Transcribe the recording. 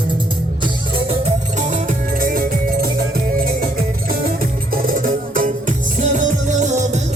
Sen orada ben.